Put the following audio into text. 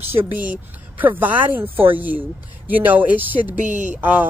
Should be providing for you. You know, it should be